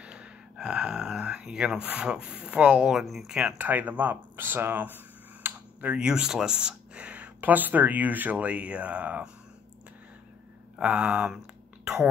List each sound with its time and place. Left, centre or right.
0.0 s a sound: centre
1.9 s speech: centre
5.9 s speech: centre
7.3 s speech: right
10.8 s speech: right
11.8 s a sound: centre